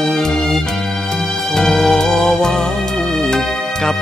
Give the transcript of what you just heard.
ขอเว้า กับ